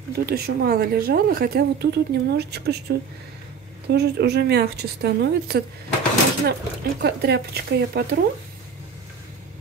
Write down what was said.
Тут еще мало лежало, хотя вот тут вот немножечко что тоже уже мягче становится. Нужно, ну-ка, тряпочкой я потру.